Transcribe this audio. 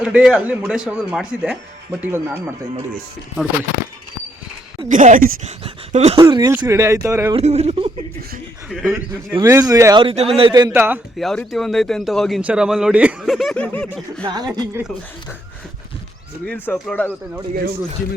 Already ಅಲ್ಲಿ ಮುರುಡೇಶ್ವರದಲ್ಲಿ ಮಾಡಿಸಿದ್ದೆ, but ಇವಾಗ ನಾನು ಮಾಡ್ತಾ ಇದ್ದೀನಿ ನೋಡಿ ಗೈಸ್, ನೋಡ್ಕೊಳ್ಳಿ guys. Reels ready ಆಯ್ತವ್ರೆ ಹುಡುಗರು. ರೀಲ್ಸ್ ಯಾವ ರೀತಿ ಬಂದೈತೆ ಅಂತ, ಯಾವ ರೀತಿ ಬಂದೈತೆ ಅಂತ ಹೋಗಿ ಇನ್ಸ್ಟಾಗ್ರಾಮಲ್ಲಿ ನೋಡಿ. ರೀಲ್ಸ್ ಅಪ್ಲೋಡ್ ಆಗುತ್ತೆ ನೋಡಿ ಗೈಸ್.